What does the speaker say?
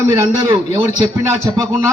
మీరందరూ ఎవరు చెప్పినా చెప్పకున్నా.